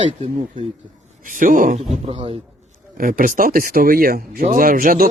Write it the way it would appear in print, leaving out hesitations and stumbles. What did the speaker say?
Нюхаєте. Все. Що ви тут запрягаєте? Представтесь, хто ви є. Щоб зараз вже.